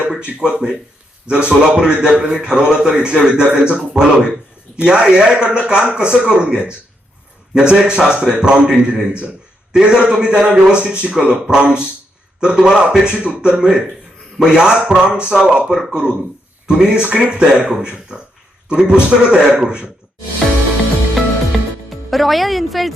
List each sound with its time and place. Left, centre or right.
0.2 s a man's voice: right
1.8 s a man's voice: centre
21.8 s a woman's voice: centre